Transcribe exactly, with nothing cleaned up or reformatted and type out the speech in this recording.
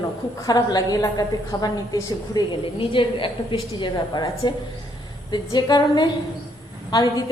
খুব খারাপ লাগে এলাকাতে খাবার নিতে এসে ঘুরে গেলে, নিজের একটা প্রেস্টিজের ব্যাপার আছে। তো যে কারণে আমি দিতে।